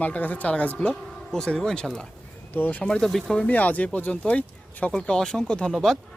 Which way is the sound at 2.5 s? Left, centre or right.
Left.